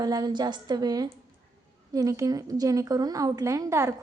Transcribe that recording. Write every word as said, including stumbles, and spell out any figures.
लागेल जास्त वेळ, जेणे की जेणेकरून आउटलाईन डार्क.